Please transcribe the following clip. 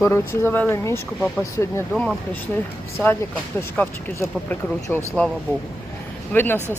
Коротше, завели Мішку, папа сьогодні вдома, прийшли в садик, а хтось шкафчики вже поприкручував, слава Богу. Видно, со.